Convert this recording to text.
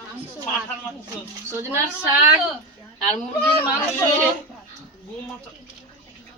সজনার শাক আর মুরগির মাংস।